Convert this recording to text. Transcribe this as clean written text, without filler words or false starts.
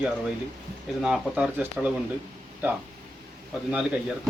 60-ൽ ഇത് 46 ചെസ്റ്റ് അളവുണ്ട് കേട്ടോ. 14 കയ്യിറക്കം.